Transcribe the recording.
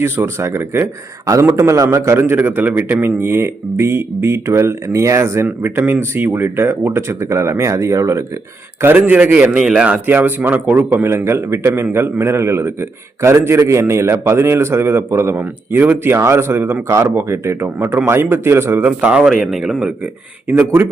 சோர்ஸாக இருக்குது. அது மட்டும் இல்லாமல் கருஞ்சீரகத்தில் vitamin A, B, B12, niacin, vitamin C உள்ளிட்ட ஊட்டச்சத்துக்கள் எல்லாமே அதிக அளவில் இருக்குது. கருஞ்சீரக எண்ணெயில் அத்தியாவசியமான கொழுப்பு அமிலங்கள், விட்டமின்கள், மினரல்கள் இருக்குது. கருஞ்சீரக எண்ணெயில் 17% புரதமும், 26% கார்போஹைட்ரேட்டும் மற்றும் 57% தாவர எண்ணெய்களும் இருக்குது. இந்த குறிப்பிட்ட